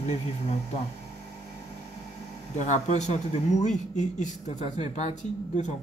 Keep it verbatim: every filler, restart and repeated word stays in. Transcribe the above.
Voulez vivre longtemps. Des rappeurs sont en train de mourir. X Tentation est parti, d'autres sont